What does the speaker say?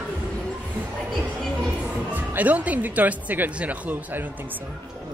I don't think Victoria's Secret is gonna close. I don't think so.